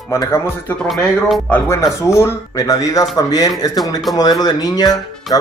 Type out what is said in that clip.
Manejamos este otro negro, algo en azul, en Adidas también, este bonito modelo de niña.